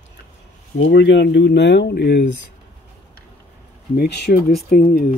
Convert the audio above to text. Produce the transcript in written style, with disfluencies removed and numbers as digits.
What we're gonna do now is make sure this thing